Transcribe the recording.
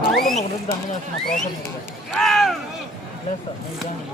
ఒకరోజు దండం చేస్తున్నా ప్రాపర్. లేదు సార్, నేను.